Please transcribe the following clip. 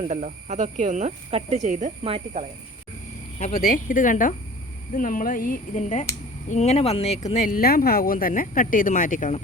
ഉണ്ടല്ലോ, അതൊക്കെ ഒന്ന് കട്ട് ചെയ്ത് മാറ്റിക്കളയണം. അപ്പോൾ ദേ ഇത് കണ്ടോ, ഇത് നമ്മൾ ഈ ഇതിന്റെ ഇങ്ങനെ വന്നേക്കുന്ന എല്ലാ ഭാഗവും തന്നെ കട്ട് ചെയ്ത് മാറ്റിക്കളയണം.